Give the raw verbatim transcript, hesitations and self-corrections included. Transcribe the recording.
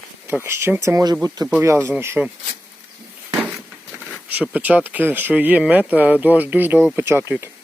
Так, з чим це може бути пов'язано, що, що печатки, що є мед, а дуже, дуже довго печатають.